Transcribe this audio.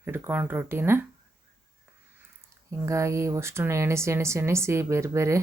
ಹಿಡ್ಕೊಂಡು ರೊಟ್ಟಿನ. ಹೀಗಾಗಿ ಅಷ್ಟನ್ನು ಎಣಿಸಿ ಎಣಿಸಿ ಎಣಿಸಿ ಬೇರೆ ಬೇರೆ.